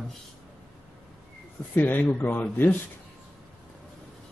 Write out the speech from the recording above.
A thin angle grinder disc.